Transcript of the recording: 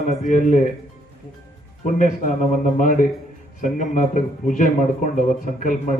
ನದಿಯಲ್ಲಿ ಪುಣ್ಯ ಸ್ನಾನವನ್ನು ಮಾಡಿ ಸಂಗಮನಾಥ ಪೂಜೆ ಮಾಡ್ಕೊಂಡು ಅವತ್ತು ಸಂಕಲ್ಪ ಮಾಡಿ.